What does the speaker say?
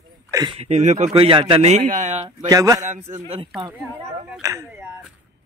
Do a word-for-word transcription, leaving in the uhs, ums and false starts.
इन लोग को कोई जाता नहीं। क्या हुआ? आराम से अंदर।